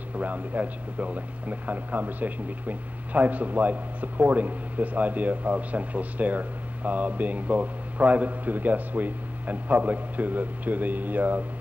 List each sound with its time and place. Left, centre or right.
0.2 s speech: right